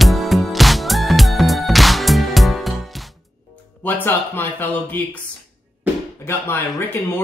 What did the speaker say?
What's up, my fellow geeks? I got my Rick and Morty.